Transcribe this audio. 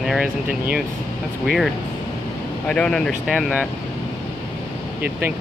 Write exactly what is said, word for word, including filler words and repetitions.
There isn't in use. That's weird. I don't understand that. You'd think